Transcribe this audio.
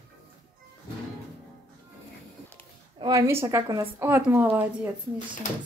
Ой, Миша как у нас? Вот молодец, Миша.